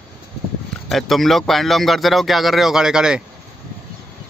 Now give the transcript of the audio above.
अरे तुम लोग पैंडलूम करते रहो, क्या कर रहे हो खड़े खड़े?